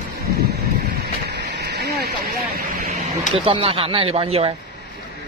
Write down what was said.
Cái con La Hán này thì bao nhiêu em?